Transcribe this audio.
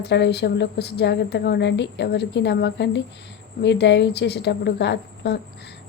విషయంలో కొంచెం జాగ్రత్తగా ఉండండి. ఎవరికి నమ్మకండి. మీరు డ్రైవింగ్ చేసేటప్పుడు.